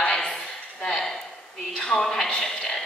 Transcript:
That the tone had shifted.